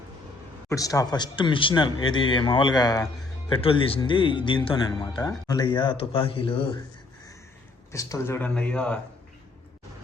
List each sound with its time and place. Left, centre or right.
0.7 s a man's voice: centre
7.9 s speech: centre